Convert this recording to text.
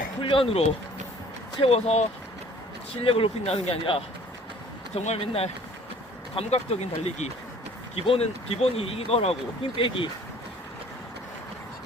훈련으로 채워서 실력을 높인다는 게 아니라 정말 맨날 감각적인 달리기, 기본이 이거라고 힘 빼기.